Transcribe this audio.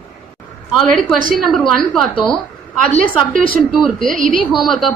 Already question number 1 பார்த்தோம். அதுலேயே subdivision 2 இருக்கு. இதையும் ஹோம்ஒர்க்காக.